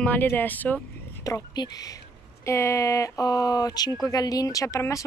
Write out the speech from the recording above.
Animali adesso, troppi. Ho 5 galline, cioè per me sono